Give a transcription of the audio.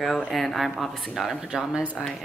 And I'm obviously not in pajamas. I